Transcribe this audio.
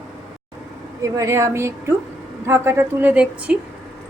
এবারে আমি একটু ঢাকাটা তুলে দেখছি।